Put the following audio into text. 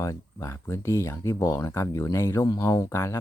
ว่าพื้นที่อย่างที่บอกนะครับ อยู่ในร่มเงากาล